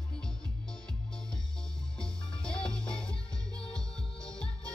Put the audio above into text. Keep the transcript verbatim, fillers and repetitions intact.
Cerita zaman dulu.